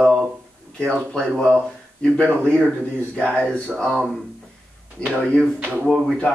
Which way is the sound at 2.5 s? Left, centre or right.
Centre.